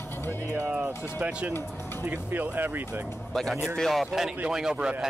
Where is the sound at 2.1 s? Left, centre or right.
Right.